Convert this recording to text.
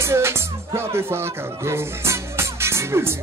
Grab the fuck and go.